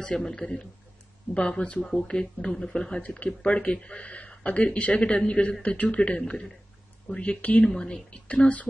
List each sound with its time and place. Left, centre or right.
0.1 s speech: centre
3.0 s speech: left
7.6 s speech: centre
8.3 s speech: left